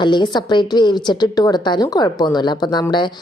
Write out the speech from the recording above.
അല്ലെങ്കിൽ സെപ്പറേറ്റ് വേവിച്ചിട്ട് ഇട്ട് കൊടുത്താലും കുഴപ്പമൊന്നുമില്ല. അപ്പം നമ്മുടെ